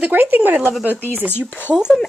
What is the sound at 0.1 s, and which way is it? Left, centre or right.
Speech, right.